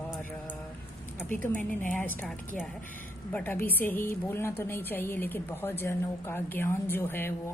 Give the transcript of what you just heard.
और अभी तो मैंने नया स्टार्ट किया है, बट अभी से ही बोलना तो नहीं चाहिए, लेकिन बहुत जनों का ज्ञान जो है वो।